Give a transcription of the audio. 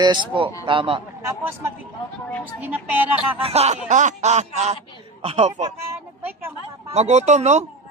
Yes po, tama. Tapos mabigos din na pera ka kasi. Opo. Baka nagbike ka, mapapagod. Magutom, no?